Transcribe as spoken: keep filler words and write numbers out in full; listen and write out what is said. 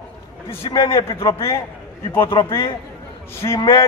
Τι σημαίνει επιτροπή, υποτροπή, σημαίνει.